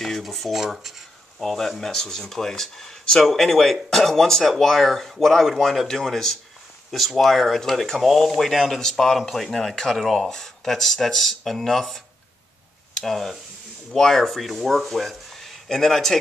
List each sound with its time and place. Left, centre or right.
0.0 s speech: centre